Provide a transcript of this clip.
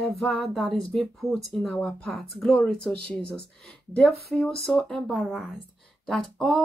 That is being put in our path. Glory to Jesus. They feel so embarrassed that all.